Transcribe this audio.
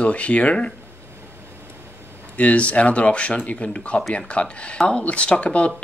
So here is another option, you can do copy and cut. Now let's talk about